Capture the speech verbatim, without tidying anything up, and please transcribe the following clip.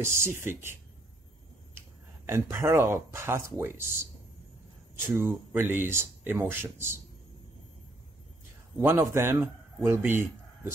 Specific and parallel pathways to release emotions. One of them will be the